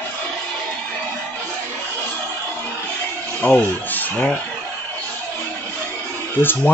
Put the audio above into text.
Oh, snap. This one.